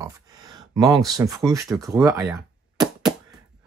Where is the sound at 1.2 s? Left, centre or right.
Centre.